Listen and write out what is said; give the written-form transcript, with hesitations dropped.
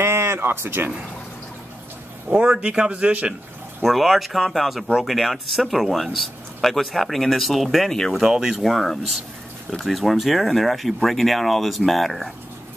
And oxygen. Or decomposition, where large compounds are broken down to simpler ones, like what's happening in this little bin here with all these worms. Look at these worms here, and they're actually breaking down all this matter.